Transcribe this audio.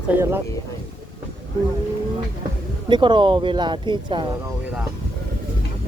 สัญลักษณ์ ให้ อืม นี่ก็รอเวลาที่จะ รอเวลา